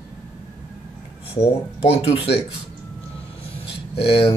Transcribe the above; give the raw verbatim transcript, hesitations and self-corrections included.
four point two six, and.